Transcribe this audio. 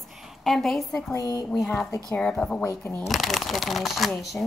And basically, we have the Kerub of Awakening, which is initiation.